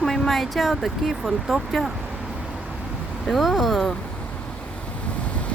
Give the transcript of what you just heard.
ใหม่ๆ เจ้า ตะกี้ฝนตกเจ้า เด้อ